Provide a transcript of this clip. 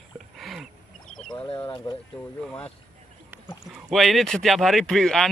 Pokoknya orang golek cuyu, Mas. Wah, ini setiap hari.